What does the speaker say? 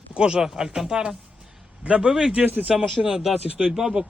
Кожа Алькантара. Для бойових дій ця машина, да, цих стоїть бабок.